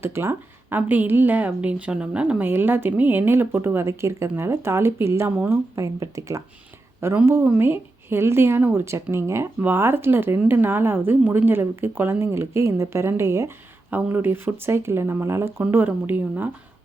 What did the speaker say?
கொடுத்துக்கலாம். அப்படி இல்லை அப்படின்னு சொன்னோம்னா நம்ம எல்லாத்தையுமே எண்ணெயில் போட்டு வதக்கி இருக்கிறதுனால தாளிப்பு இல்லாமலும் பயன்படுத்திக்கலாம். ரொம்பவுமே ஹெல்த்தியான ஒரு சட்னிங்க. வாரத்தில் 2 நாளாவது முடிஞ்ச அளவுக்கு குழந்தைங்களுக்கு இந்த பிரண்டையை அவங்களுடைய ஃபுட் சைக்கிளில் நம்மளால் கொண்டு வர முடியும்னா.